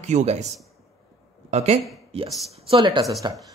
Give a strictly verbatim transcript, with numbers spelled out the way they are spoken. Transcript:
You guys. Okay, yes. So let us start.